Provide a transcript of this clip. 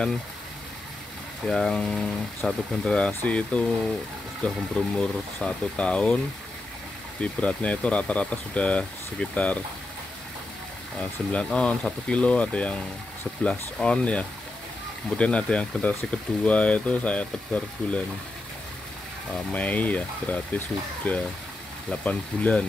Yang satu generasi itu sudah berumur 1 tahun, di beratnya itu rata-rata sudah sekitar 9 on, 1 kilo, ada yang 11 on ya. Kemudian ada yang generasi kedua itu saya tebar bulan Mei ya, berarti sudah 8 bulan.